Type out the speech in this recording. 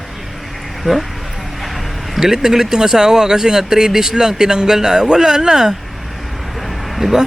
Diba? Galit na galit yung asawa kasi nga 3 days lang tinanggal na. Wala na. Diba?